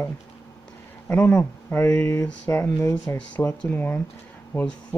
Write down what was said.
I don't know. I sat in this, I slept in one, was